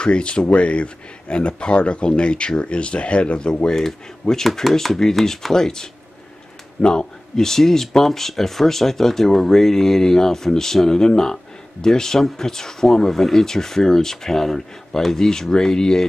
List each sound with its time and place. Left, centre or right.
0.0 s speech: left
3.6 s speech: centre